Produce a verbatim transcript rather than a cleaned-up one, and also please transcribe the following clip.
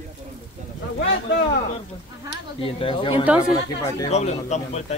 Y entonces, entonces aquí para que